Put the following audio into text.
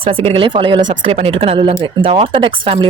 ரசிகர்களே, follow subscribe பண்ணிட்டு இருக்க நல்ல இந்த ஆர்த்தடாக்ஸ் ஃபேமிலி.